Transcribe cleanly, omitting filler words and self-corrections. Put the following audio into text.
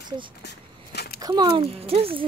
Come on, this is.